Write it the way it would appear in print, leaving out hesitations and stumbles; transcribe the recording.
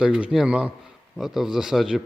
Już nie ma, no to w zasadzie.